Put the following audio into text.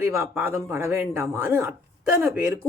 பாதம் பட வேண்டாமான்னு அத்தனை பேருக்கும்.